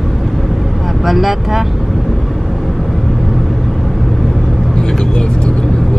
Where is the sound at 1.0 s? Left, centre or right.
Centre.